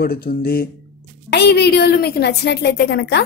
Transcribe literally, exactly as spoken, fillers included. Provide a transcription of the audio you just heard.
పడుతుంది. ఈ వీడియోలు మీకు నచ్చినట్లయితే కనుక.